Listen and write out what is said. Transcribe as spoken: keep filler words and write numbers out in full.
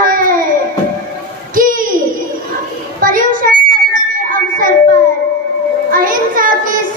है कि पर्युषण पर्व के अवसर पर अहिंसा की।